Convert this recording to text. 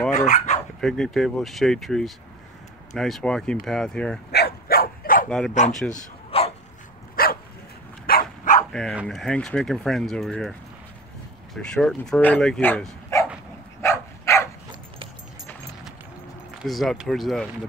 Water, the picnic table, shade trees, nice walking path here, a lot of benches. And Hank's making friends over here. They're short and furry like he is. This is out towards the